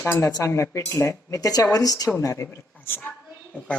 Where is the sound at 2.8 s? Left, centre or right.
Left.